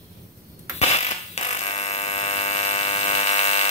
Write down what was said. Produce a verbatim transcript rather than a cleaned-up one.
(no speech)